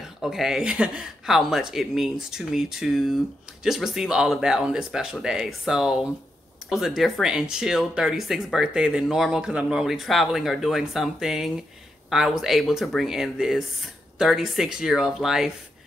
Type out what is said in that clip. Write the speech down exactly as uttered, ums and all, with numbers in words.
Okay, how much it means to me to just receive all of that on this special day. So it was a different and chill thirty-sixth birthday than normal because I'm normally traveling or doing something. I was able to bring in this thirty-sixth year of life.